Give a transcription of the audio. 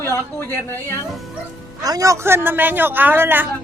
หยอดตู้เย็นเลยยัง เอายกขึ้นนะแม่ยกเอาแล้วล่ะ